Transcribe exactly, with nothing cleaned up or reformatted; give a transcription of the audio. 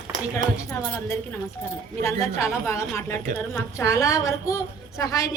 ఇక్కడ వచ్చిన వాళ్ళందరికీ నమస్కారం. మీరందరూ చాలా బాగా మాట్లాడుతున్నారు. మాకు చాలా వరకు సహాయం.